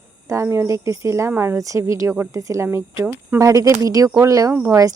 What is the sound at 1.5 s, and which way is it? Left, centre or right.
A woman's voice, right.